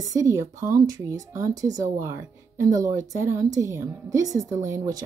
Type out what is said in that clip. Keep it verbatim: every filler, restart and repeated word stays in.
City of palm trees, unto Zoar. And the Lord said unto him, This is the land which